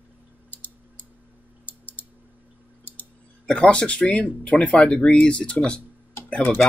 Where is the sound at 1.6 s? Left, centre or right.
Left.